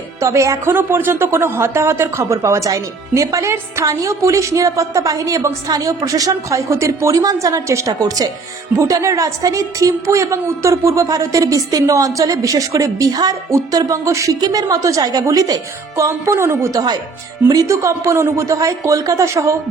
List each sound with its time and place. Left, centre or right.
0.2 s speech: right
0.7 s speech: right
8.0 s speech: right
8.8 s speech: right
14.4 s speech: right
17.5 s speech: right